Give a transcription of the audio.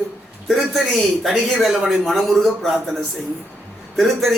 திருத்தணி தணிகை வேலவனை மனமுருக பிரார்த்தனை செய்யுங்க. திருத்தணி.